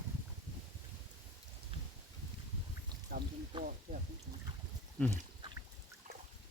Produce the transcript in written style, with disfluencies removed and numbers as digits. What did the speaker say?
ตำจนก็แซ่บ